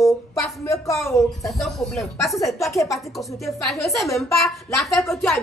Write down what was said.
Parfumer corps, c'est ton problème. Parce que c'est toi qui es parti consulter Fa. Je ne sais même pas l'affaire que tu as.